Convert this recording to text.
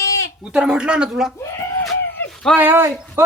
उतर म्हटलं ना तुला. होय होय.